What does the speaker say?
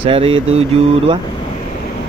Seri 72.